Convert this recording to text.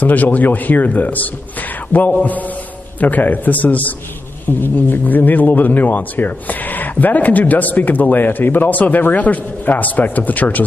Sometimes you'll hear this. Well, okay, this is, you need a little bit of nuance here. Vatican II does speak of the laity, but also of every other aspect of the church's